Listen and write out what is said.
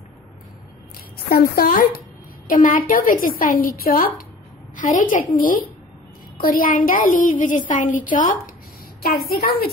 Some salt, tomato which is finely chopped, hari chutney, coriander leaf which is finely chopped, capsicum which